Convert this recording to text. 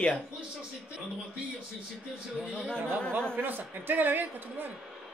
No, vamos, vamos, Espinosa. Entrégala bien, concha tu madre.